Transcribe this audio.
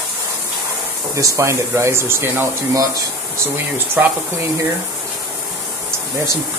Just find it dries their skin out too much. So we use Tropiclean here. They have some